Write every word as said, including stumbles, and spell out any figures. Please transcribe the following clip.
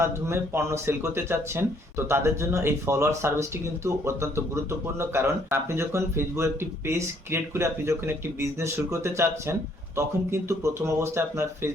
মাধ্যমে পণ্য সেল করতে চাচ্ছেন, তো তাদের জন্য এই ফলোয়ার সার্ভিসটি কিন্তু অত্যন্ত গুরুত্বপূর্ণ। কারণ আপনি যখন ফেসবুক একটি পেজ ক্রিয়েট করে আপনি যখন একটি বিজনেস শুরু করতে চাচ্ছেন, তখন কিন্তু প্রথম অবস্থায় আপনার।